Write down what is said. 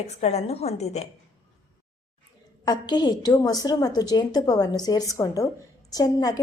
ಗಳನ್ನು ಹೊಂದಿದೆ. ಅಕ್ಕಿ ಹಿಟ್ಟು, ಮೊಸರು ಮತ್ತು ಜೇನುತುಪ್ಪವನ್ನು ಸೇರಿಸ್ಕೊಂಡು ಚೆನ್ನಾಗಿ.